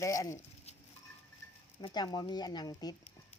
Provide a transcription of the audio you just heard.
ได้อัน มันจั่งบ่มีอันหยังติด